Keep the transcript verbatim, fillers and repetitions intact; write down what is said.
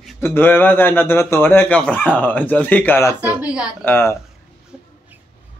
तू धोएबा चाहे ना धोएबा, तोरे कपड़ा हो, जल्दी करा तू। सब भिगा दिया। हाँ।